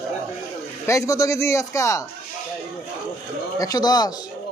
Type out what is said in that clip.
Price কত KG আজকা? 110।